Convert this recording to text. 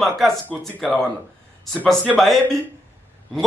Makasi kotikala wana, c'est parce que bayebi.